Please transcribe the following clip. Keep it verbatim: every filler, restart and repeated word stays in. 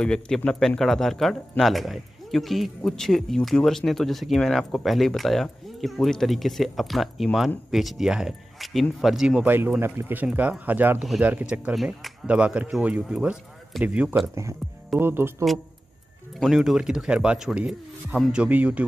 व्यक्ति अपना pan card, आधार card ना लगाए, क्योंकि कुछ यूट्यूबर्स ने तो जैसे कि मैंने आपको पहले ही बताया कि पूरी तरीके से अपना ईमान बेच दिया है इन फर्जी mobile loan application का हज़ार दो हज़ार के चक्कर में दबा करके वो यूट्यूबर्स रिव्यू करते हैं। तो दोस्तों उन यूट्यूबर की तो खैर बात छोड़िए, हम जो भी यूट्यूबर।